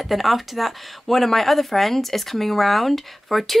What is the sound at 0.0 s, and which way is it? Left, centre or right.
Speech, centre.